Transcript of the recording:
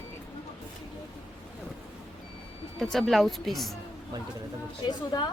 त्याचा blouse piece. Multi कलरचा. हे सुद्धा.